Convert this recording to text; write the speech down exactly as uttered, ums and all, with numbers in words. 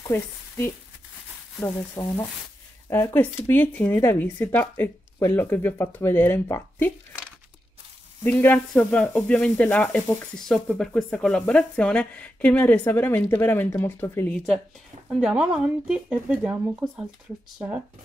Questi, dove sono? Eh, questi bigliettini da visita è quello che vi ho fatto vedere, infatti. Ringrazio ov- ovviamente la Epoxy Shop per questa collaborazione che mi ha resa veramente veramente molto felice. Andiamo avanti e vediamo cos'altro c'è.